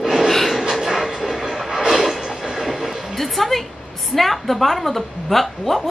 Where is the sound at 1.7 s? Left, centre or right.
Right.